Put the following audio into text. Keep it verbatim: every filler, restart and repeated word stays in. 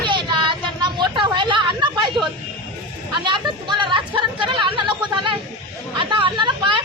यायला, त्यांना मोठा व्हायला अन्न पाहिजे होत आणि आता तुम्हाला राजकारण करायला अन्न नको झालाय. आता अण्णाला पाय.